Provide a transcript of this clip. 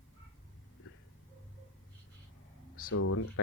0